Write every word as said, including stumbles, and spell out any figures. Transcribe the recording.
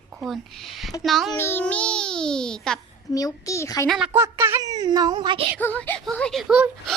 คน น้องมีมี่กับมิวกี้ใครน่ารักกว่ากัน น้องไว้เฮ้ยเฮ้ยเฮ้ย.